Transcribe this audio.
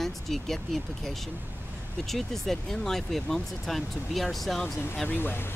Do you get the implication? The truth is that in life we have moments of time to be ourselves in every way.